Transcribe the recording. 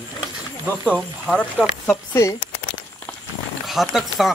दोस्तों, भारत का सबसे घातक सांप।